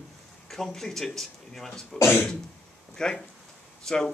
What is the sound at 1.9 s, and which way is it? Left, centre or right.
Speech, left.